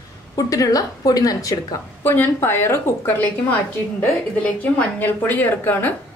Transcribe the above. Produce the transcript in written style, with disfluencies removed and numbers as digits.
പുട്ടിനുള്ള പൊടി നനച്ചെടുക്കാം. ഇപ്പോൾ ഞാൻ പയറ് കുക്കറിലേക്ക് മാറ്റിയിട്ടുണ്ട്. ഇതിലേക്ക് മഞ്ഞൾപ്പൊടി ചേർക്കാണ്.